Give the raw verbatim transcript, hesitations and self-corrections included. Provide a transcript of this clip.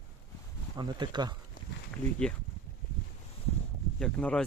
А не така клює, як наразі.